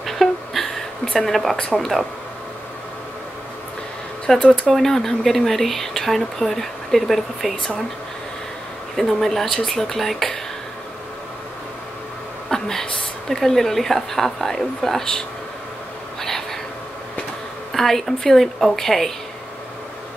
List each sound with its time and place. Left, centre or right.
0.0 s a sound: centre
1.2 s speech: centre
1.6 s speech: centre
4.3 s speech: centre
8.9 s speech: centre
12.4 s a woman's voice: centre
16.2 s a sound: centre
17.7 s speech: centre